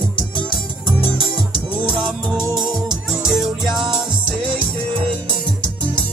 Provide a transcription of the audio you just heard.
Por amor eu lhe aceitei.